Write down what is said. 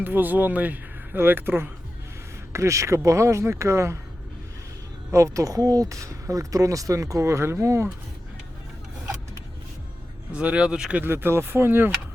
Двозонний, електрокришечка багажника, автохолд, електронно-стоянкове гальмо, зарядочка для телефонів.